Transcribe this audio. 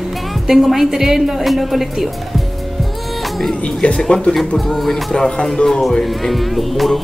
Tengo más interés en lo colectivo. ¿Y hace cuánto tiempo tú venís trabajando en los muros?